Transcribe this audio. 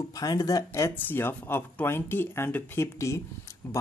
Find the HCF of 20 and 50.